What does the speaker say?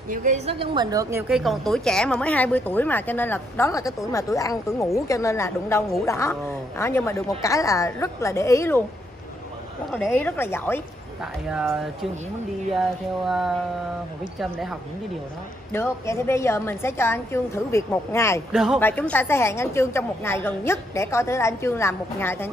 Nhiều khi rất giống mình được, nhiều khi còn tuổi trẻ mà mới 20 tuổi mà, cho nên là đó là cái tuổi mà tuổi ăn tuổi ngủ, cho nên là đụng đâu ngủ đó. Đó, nhưng mà được một cái là rất là để ý luôn, rất là để ý, rất là giỏi. Tại Trương cũng muốn đi theo Hồ Bích Trâm để học những cái điều đó. Được, vậy thì bây giờ mình sẽ cho anh Trương thử việc một ngày. Được. Và chúng ta sẽ hẹn anh Trương trong một ngày gần nhất để coi thử là anh Trương làm một ngày thì anh